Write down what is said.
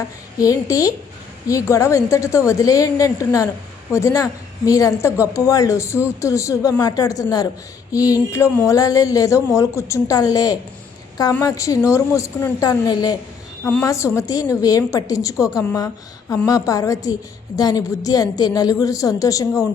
ఏంటి ఈ గొడవ ఇంతటితో వదిలేయండి అంటున్నాను. వదిన, మీరంతా గొప్పవాళ్ళు, సూతులు మాట్లాడుతున్నారు. ఈ ఇంట్లో మూలాలే లేదో మూల కూర్చుంటానులే. కామాక్షి, నోరు మూసుకుని ఉంటానులే. అమ్మ సుమతి, నువ్వేం పట్టించుకోకమ్మా. అమ్మ పార్వతి, దాని బుద్ధి అంతే. నలుగురు సంతోషంగా.